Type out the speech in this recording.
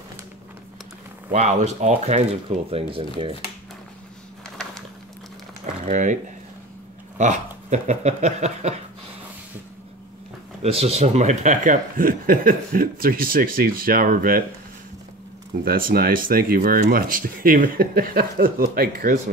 Wow, there's all kinds of cool things in here. All right. Ah. This is my backup 3/16 jobber bit. That's nice. Thank you very much, David. Like Christmas.